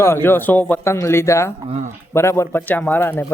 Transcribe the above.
જો 100 પતંગ લીધા, બરાબર, 50 મારા ને.